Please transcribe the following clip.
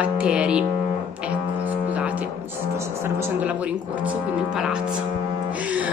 Batteri. Ecco, scusate, stanno facendo lavori in corso qui nel palazzo.